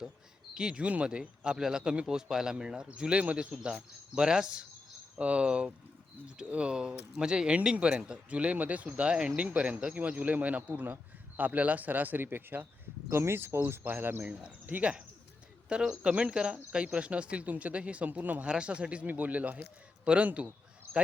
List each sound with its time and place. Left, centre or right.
0.5 s a man's voice: centre
4.1 s a man's voice: centre; by 12.6 s right
13.1 s speech: right
14.7 s speech: right
15.7 s speech: centre
18.4 s speech: right